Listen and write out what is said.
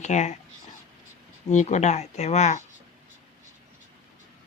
แค่ นี้ก็ได้ แต่ว่า